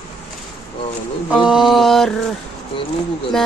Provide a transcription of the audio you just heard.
और मैं।